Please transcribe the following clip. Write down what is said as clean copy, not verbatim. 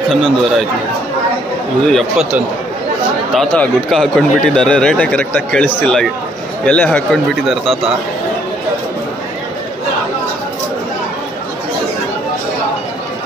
11:30 ಆಯ್ತು ನೋಡಿ. ಇದು 70 ಅಂತ. ತಾತ ಗುಟ್ಕಾ ಹಾಕೊಂಡ್ಬಿಟ್ಟಿದ್ದಾರೆ, ರೇಟೇ ಕರೆಕ್ಟಾಗಿ ಕೇಳಿಸ್ತಿಲ್ಲ, ಎಲೆ ಹಾಕೊಂಡ್ಬಿಟ್ಟಿದ್ದಾರೆ ತಾತ.